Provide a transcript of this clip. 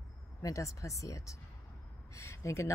wenn das passiert. Denn genau